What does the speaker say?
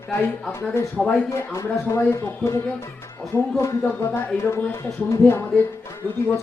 তাই আপনাদের সবাইকে আমরা সবাই পক্ষ থেকে অসংখ্য কৃতজ্ঞতা। এইরকম একটা সন্ধে আমাদের প্রতি বছর।